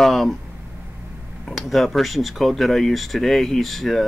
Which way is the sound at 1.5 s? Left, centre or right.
Centre.